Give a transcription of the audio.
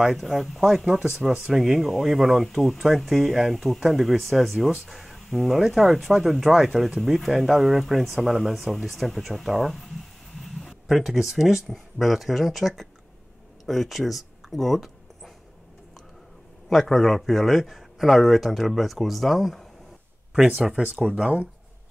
Quite noticeable stringing, or even on 220 and 210 degrees Celsius. Later I'll try to dry it a little bit and I will reprint some elements of this temperature tower. Printing is finished, bed adhesion check, which is good, like regular PLA, and I will wait until bed cools down. Print surface cooled down.